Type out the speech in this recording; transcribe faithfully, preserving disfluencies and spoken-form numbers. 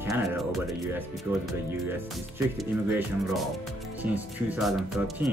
Canada over the U S because of the U S strict immigration law. Since two thousand thirteen,